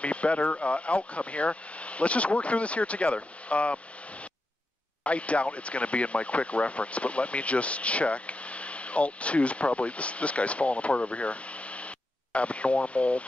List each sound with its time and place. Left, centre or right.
0.0 s speech: left
5.0 s speech: left